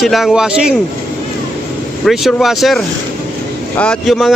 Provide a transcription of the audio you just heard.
Silang washing, pressure washer, at yung mga